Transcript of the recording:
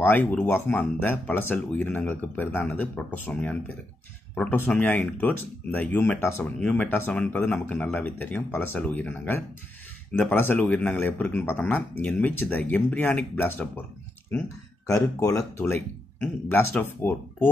வாய் உருவாகும் அந்த பலசெல் உயிரினங்களுக்கு பேர் தான் என்னது? புரோட்டோஸ்டோமியான்னு பேர். புரோட்டோஸ்டோமியா இன்க்ளூட்ஸ் இந்த யூமெட்டாசவன். யூமெட்டாசவன்றது நமக்கு நல்லாவே தெரியும், பலசெல் உயிரினங்கள். இந்த பலசெல் உயிரினங்கள் எப்படி இருக்குன்னு பார்த்தோம்னா, in which the embryonic blastopore, கருக்கோள துளை, பிளாஸ்டோபோர்.